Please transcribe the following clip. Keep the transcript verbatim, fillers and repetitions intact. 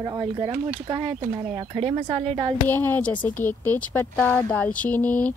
और ऑयल गर्म हो चुका है तो मैंने यहाँ खड़े मसाले डाल दिए हैं, जैसे कि एक तेज पत्ता, दालचीनी।